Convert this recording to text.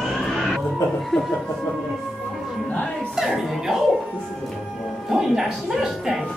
Nice. There you go. どういたしまして。